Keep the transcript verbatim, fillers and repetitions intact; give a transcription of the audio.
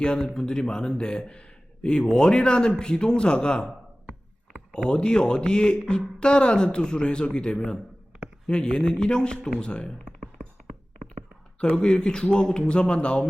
얘기하는 분들이 많은데 이 were이라는 비동사가 어디 어디에 있다라는 뜻으로 해석이 되면 그냥 얘는 일형식 동사예요. 그러니까 여기 이렇게 주어하고 동사만 나오면.